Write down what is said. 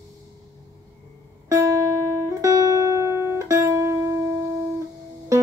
(no speech)